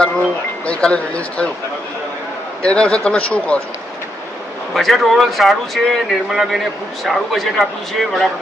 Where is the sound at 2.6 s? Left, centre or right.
Centre.